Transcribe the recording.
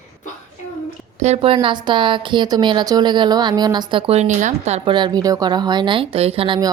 এরপরে নাস্তা খেয়ে তো মেয়েরা চলে গেল, আমিও নাস্তা করে নিলাম। তারপরে আর ভিডিও করা হয় নাই। তো এখানে আমি।